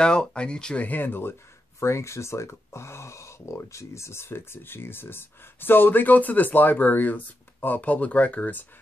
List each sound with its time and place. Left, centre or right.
0.0 s speech: centre
0.8 s speech: left
1.8 s speech: left